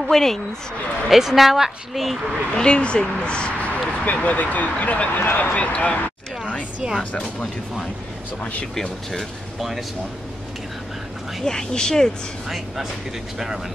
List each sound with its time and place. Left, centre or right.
0.0 s speech: centre
1.1 s a woman's voice: centre
2.5 s speech: left
3.6 s speech: left
5.1 s speech: left
7.1 s speech: left
9.6 s speech: centre
11.4 s speech: centre
12.4 s speech: centre